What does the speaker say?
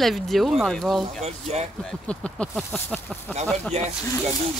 La vidéo, Marvel. On va bien. On va bien, jaloux.